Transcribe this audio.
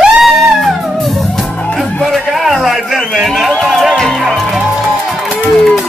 That's Buddy Guy right there, man. That's not every.